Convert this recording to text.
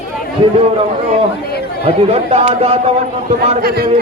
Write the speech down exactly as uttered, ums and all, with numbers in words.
ಸಿಧುರವರು ಅತಿ ದೊಡ್ಡ ಆಘಾತವನ್ನುಂಟು ಮಾಡಿದ.